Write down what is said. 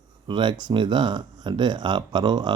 Racks మీద అంటే ఆ.